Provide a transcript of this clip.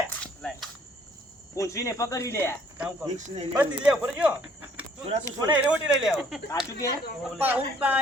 લાય. પૂંછડીને પકડવી લે. બસ લે ઉપર ગયો. તું સોના એ રોટી લઈ લે આવો. સાચું કે?